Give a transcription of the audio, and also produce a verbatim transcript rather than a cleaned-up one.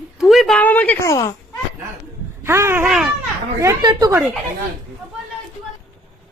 তুই বাবা মাকে খাওয়া। হ্যাঁ হ্যাঁ, একটু একটু করে।